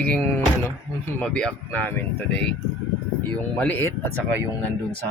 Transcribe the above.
Magiging ano, mabiak namin today. Yung maliit at saka yung nandun sa